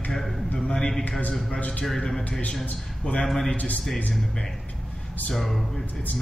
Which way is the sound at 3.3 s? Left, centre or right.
Centre.